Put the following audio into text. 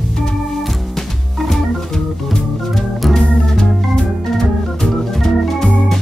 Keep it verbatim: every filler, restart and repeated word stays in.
(no speech)